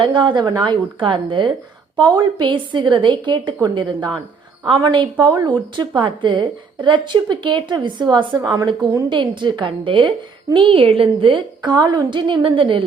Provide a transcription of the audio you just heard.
முழங்காதவனாய் உட்கார்ந்து பவுல் பேசுகிறதை கேட்டுக்கொண்டிருந்தான். அவனை பவுல் உற்று பார்த்து இரட்சிப்புக்கேற்ற விசுவாசம் அவனுக்கு உண்டென்று கண்டு, நீ எழுந்து காலூன்றி நிமிர்ந்து நில்.